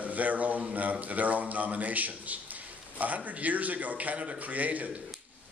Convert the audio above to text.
Their own nominations. 100 years ago, Canada created